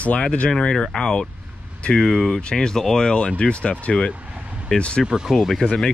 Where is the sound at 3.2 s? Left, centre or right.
Left.